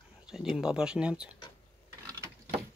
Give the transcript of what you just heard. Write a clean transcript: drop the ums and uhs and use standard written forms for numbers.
Din babaș neamț.